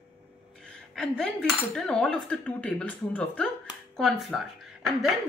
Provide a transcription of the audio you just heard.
And then we put in all of the 2 tablespoons of the corn flour. And then